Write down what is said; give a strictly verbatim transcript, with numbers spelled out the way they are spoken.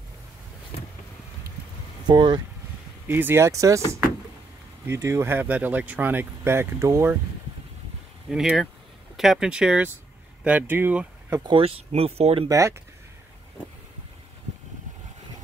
For easy access, you do have that electronic back door in here. Captain chairs that do, of course, move forward and back.